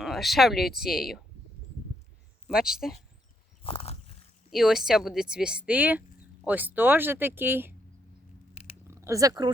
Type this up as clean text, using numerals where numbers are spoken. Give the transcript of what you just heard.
Шавлею цією. Бачите? І ось ця буде цвісти. Ось теж такий закручений.